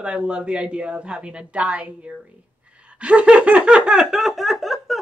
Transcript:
But I love the idea of having a diary.